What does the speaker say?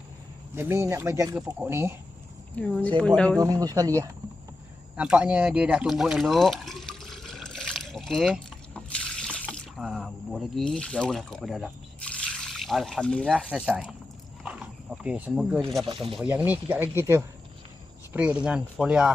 Demi nak menjaga pokok ni, saya Oh, ni pun daun. buat ni 2 minggu sekali ya. Nampaknya dia dah tumbuh elok. Okey. Ha, bubuh lagi, jauhlah kau ke dalam. Alhamdulillah selesai. Okey, semoga dia dapat tumbuh. Yang ni kejap lagi kita spray dengan folia.